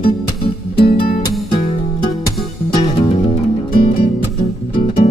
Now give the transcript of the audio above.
(no speech)